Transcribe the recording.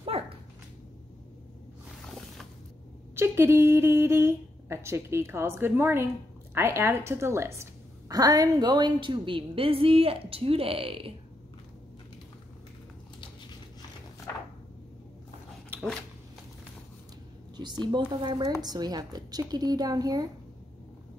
Mark. Chickadee-dee-dee. A chickadee calls good morning. I add it to the list. I'm going to be busy today. Oh, do you see both of our birds? So we have the chickadee down here.